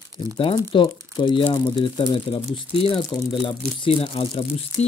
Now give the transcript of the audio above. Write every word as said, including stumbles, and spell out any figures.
Intanto togliamo direttamente la bustina con della bustina, altra bustina.